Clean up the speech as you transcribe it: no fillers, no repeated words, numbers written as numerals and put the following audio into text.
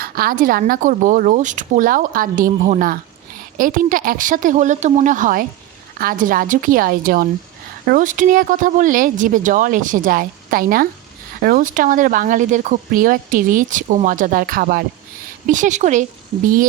আজ রান্না করব রোস্ট, পোলাও আর ডিম ভুনা। এই তিনটা একসাথে হলে তো মনে হয় আজ রাজকীয় আয়োজন। রোস্ট নিয়ে কথা বললে জিভে জল এসে যায়, তাই না? রোস্ট আমাদের বাঙালিদের খুব প্রিয় একটি রিচ ও মজাদার খাবার। বিশেষ করে বিয়ে।